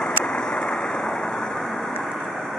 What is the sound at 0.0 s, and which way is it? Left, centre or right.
Vehicle, centre.